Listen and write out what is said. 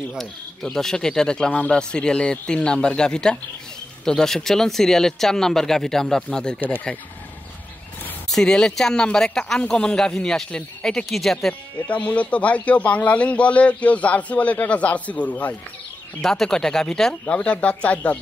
ভাই। তো দর্শক, এটা দেখলাম আমরা সিরিয়ালের 3 নাম্বার গাভীটা। তো দর্শক চলুন সিরিয়ালের 4 নাম্বার গাভীটা আমরা আপনাদেরকে দেখাই। সিরিয়ালের 4 নাম্বার একটা আনকমন গাভী নিয়ে আসলেন, এটা কি জাতের? এটা মূলত ভাই কেউ বাংলালিংক বলে, কেউ জার্সি বলে, এটা একটা জার্সি গরু ভাই। দাঁতে কয়টা গাভীটার? গাভীটার দাঁত 4 দাঁত।